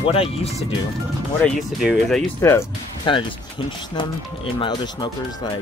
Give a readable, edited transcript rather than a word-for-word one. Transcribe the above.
What I used to do is I used to kind of just pinch them in my other smokers.